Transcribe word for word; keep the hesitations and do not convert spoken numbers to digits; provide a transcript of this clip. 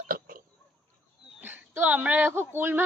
তো আমরা দেখো কুল।